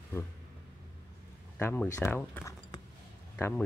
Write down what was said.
86. 80.